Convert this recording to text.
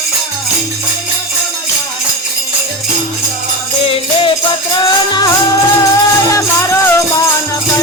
બેલે પત્ર ન હોય, મારો મન.